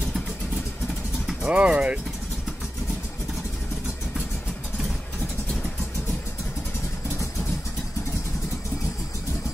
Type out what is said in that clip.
All right.